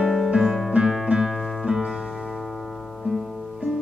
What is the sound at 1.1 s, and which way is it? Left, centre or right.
Music, centre.